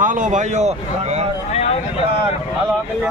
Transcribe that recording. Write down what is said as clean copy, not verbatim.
હાલો ભાઈઓ.